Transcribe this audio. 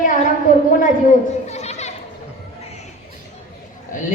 હરામખોર કોના જેવો છે.